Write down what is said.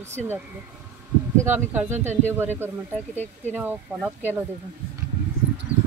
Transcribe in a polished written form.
जातलें. तिका आमी काळजांतल्यान देव बरें कर म्हणटा, कित्याक तिणें हो फॉलोअप केलो देखून.